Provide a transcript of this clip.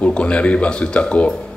Pour qu'on arrive à cet accord.